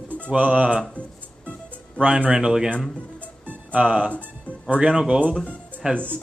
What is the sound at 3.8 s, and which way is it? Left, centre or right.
Speech, right.